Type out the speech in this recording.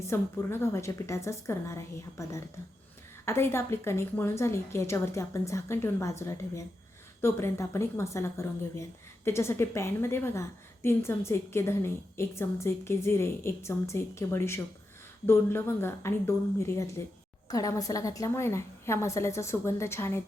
संपूर्ण गव्हाच्या पिठाचाच करणार आहे हा पदार्थ. आता इथं आपली कणिक मळून झाली की याच्यावरती आपण झाकण ठेवून बाजूला ठेवूयात. तोपर्यंत आपण एक मसाला करून घेऊयात. त्याच्यासाठी पॅनमध्ये बघा 3 चमचे इतके धणे, 1 चमचे इतके जिरे, 1 चमचे इतके बडीशोप, 2 लवंग आणि 2 मिरी घातलेत. खडा मसाला घातल्यामुळे ना ह्या मसाल्याचा सुगंध छान येतो.